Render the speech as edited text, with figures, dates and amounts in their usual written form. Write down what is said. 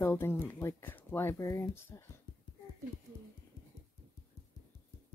Building, like, library and stuff.